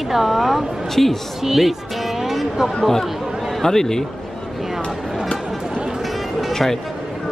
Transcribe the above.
Of cheese. Cheese and tteokbokki. Ah, really? Yeah. Try it.